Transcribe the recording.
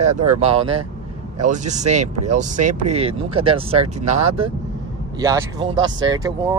É normal, né? É os de sempre, é os sempre, nunca deram certo em nada e acho que vão dar certo em alguma